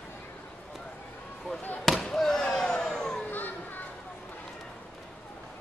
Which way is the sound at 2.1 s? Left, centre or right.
Centre.